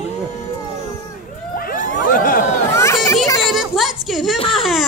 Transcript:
Okay, he made it. Let's give him a hand.